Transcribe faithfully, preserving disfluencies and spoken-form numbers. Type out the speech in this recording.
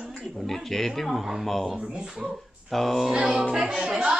Của nè chế tiếng một hàng màu tao.